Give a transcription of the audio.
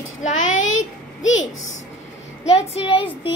Like this. Let's erase this.